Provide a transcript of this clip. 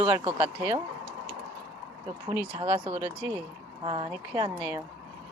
들어갈 것 같아요. 분이 작아서 그러지 많이 크었네요.